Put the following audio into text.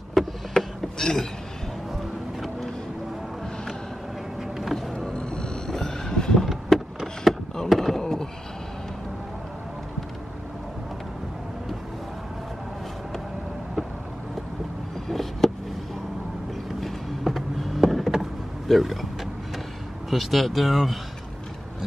Oh no. There we go. Push that down.